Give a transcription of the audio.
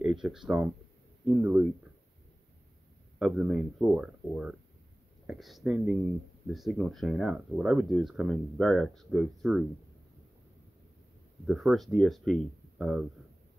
HX Stomp in the loop of the main floor, or extending the signal chain out. So what I would do is come in Variax, go through the first DSP of